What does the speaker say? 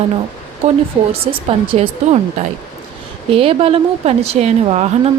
కొన్ని ఫోర్సెస్ పనిచేస్తూ ఉంటాయి. ఏ బలము పనిచేయని వాహనం.